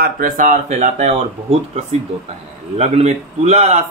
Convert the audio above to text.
प्रसार फैलाता है और बहुत प्रसिद्ध होता है। लग्न में तुला।